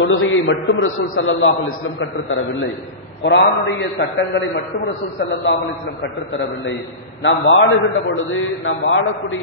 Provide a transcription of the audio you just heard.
தொழுகையை மட்டும் ரசூல் ஸல்லல்லாஹு அலைஹி வஸல்லம் கற்றுத்தரவில்லை, குர்ஆனுடைய சட்டங்களை மட்டும் ரசூல் ஸல்லல்லாஹு அலைஹி வஸல்லம் கற்றுத்தரவில்லை. நாம் வாழுகின்ற பொழுது நாம் வாழக்கூடிய